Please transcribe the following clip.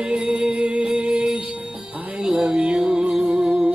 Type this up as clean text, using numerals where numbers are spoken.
I love you.